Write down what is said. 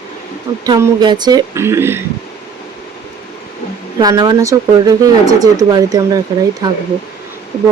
ঠাম্মু গেছে, রান্নাবান্না সব করে রেখে গেছে, যেহেতু বাড়িতে আমরা একারাই থাকবো।